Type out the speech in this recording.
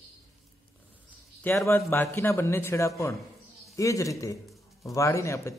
ત્યારબાદ બાકીના બંને છેડા પણ એ જ રીતે વાળીને આપણે.